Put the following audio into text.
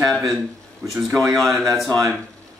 Happened, which was going on in that time.